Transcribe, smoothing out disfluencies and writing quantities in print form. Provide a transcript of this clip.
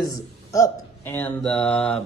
Is up and